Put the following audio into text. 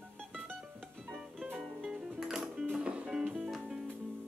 (no speech)